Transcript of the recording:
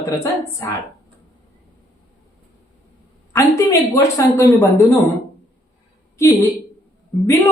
पत्राचं झाड. अंतिम एक गोष्ट सांगतो मी बंधूनो, की बिल्व.